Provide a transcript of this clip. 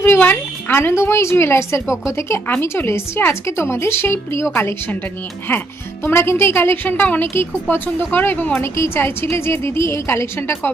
Everyone, আনন্দময়ী জুয়েলার্সের পক্ষ থেকে আমি চলে এসেছি আজকে তোমাদের সেই প্রিয় কালেকশনটা নিয়ে। হ্যাঁ, তোমরা কিন্তু এই কালেকশনটা অনেকেই খুব পছন্দ করো এবং অনেকেই চাইছিলে যে দিদি এই কালেকশনটা কবে